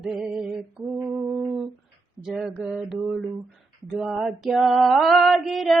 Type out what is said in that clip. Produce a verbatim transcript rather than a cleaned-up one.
ಜಗದೊಳು ಜ್ವಾಕ್ಯಾಗಿರಬೇಕು.